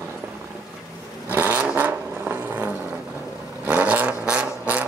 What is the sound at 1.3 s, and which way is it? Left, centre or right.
Vehicle, right.